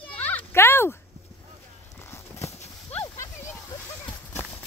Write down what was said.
Go!